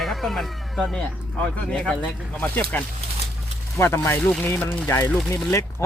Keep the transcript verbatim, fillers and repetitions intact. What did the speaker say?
ครับต้นมัน ต้นเนี่ย เอาต้นนี้ครับ เล็ก เรามาเทียบกัน ว่าทำไมลูกนี้มันใหญ่ลูกนี้มันเล็ก